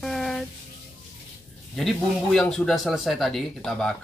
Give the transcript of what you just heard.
Jadi bumbu yang sudah selesai tadi kita bakar.